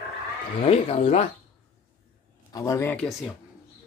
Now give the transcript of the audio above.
Tá vendo aí aquela luz lá? Agora vem aqui assim, ó.